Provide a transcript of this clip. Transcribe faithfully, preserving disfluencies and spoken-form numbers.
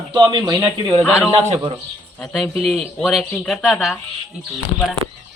તો અમે મહિના ચીડી રજા નાખશે ભરો. તમે પેલી ઓવર એક્ટિંગ કરતા હતા એ જોયું પરા.